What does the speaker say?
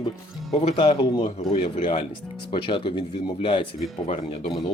Повертає головного героя в реальність. Спочатку він відмовляється від повернення до минулого.